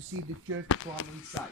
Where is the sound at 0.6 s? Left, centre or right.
Left.